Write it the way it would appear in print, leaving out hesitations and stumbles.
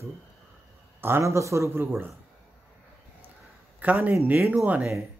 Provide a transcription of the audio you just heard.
ఆనంద స్వరూపులు కూడా. కానీ నేను అనే